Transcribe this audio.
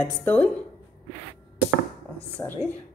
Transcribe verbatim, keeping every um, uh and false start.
Stone. Oh, sorry.